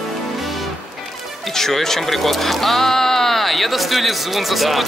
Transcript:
И чё, и в чем прикол? А, я достаю лизун, засовываю.